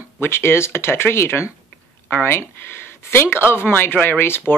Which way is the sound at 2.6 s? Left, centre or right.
Left.